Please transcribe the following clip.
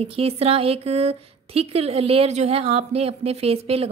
देखिए इस तरह एक थिक लेयर जो है आपने अपने फेस पे लगा।